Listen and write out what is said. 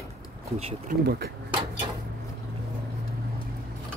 Куча трубок.